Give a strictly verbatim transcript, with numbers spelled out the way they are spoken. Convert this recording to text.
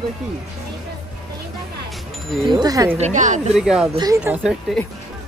Aqui. Viu? trinta reais. Obrigado. Obrigado. Acertei.